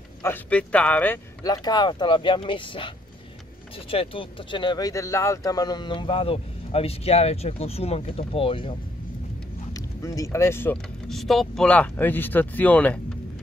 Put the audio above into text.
Aspettare, la carta l'abbiamo messa, cioè tutta, ce ne avrei dell'altra, ma non vado a rischiare, cioè consumo anche Topolio. Quindi adesso stoppo la registrazione.